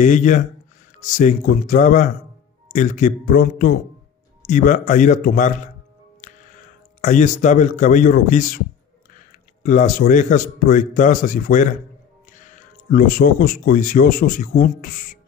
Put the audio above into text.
Ella se encontraba el que pronto iba a ir a tomarla. Ahí estaba el cabello rojizo, las orejas proyectadas hacia fuera, los ojos codiciosos y juntos.